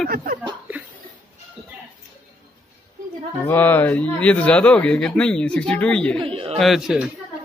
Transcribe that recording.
वाह, ये तो ज़्यादा हो गया, कितना ही है? 62 ही है। अच्छा।